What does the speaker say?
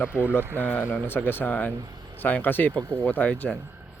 Napulot na ano, nasagasaan. Sayang kasi pag kukuha tayo dyan.